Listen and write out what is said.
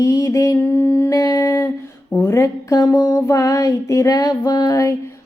இதென்ன உறக்கமோ வாய் திறவாய்.